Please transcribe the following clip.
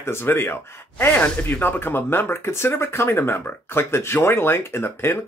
This video. And if you've not become a member, consider becoming a member. Click the join link in the pinned